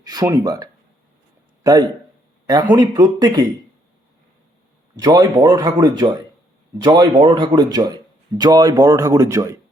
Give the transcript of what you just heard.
শনিবার। তাই এখনই প্রত্যেকেই জয় বড় ঠাকুরের জয়, জয় বড় ঠাকুরের জয়, জয় বড় ঠাকুরের জয়।